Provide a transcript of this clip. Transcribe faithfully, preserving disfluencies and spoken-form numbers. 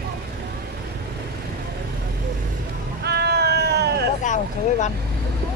Có cao suối banh.